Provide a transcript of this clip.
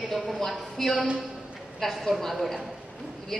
Como acción transformadora. Y